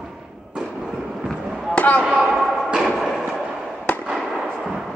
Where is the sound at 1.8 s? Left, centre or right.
Left.